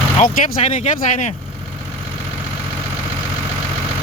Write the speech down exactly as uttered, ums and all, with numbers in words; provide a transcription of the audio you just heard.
เอาเก็บใส่เนี่ยเก็บใส่เนี่ย